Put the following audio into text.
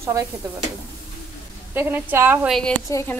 সবাই খেতে পারবে। তো এখানে চা হয়ে গেছে, এখানে।